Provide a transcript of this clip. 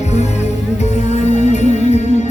ก็เหมือนกัน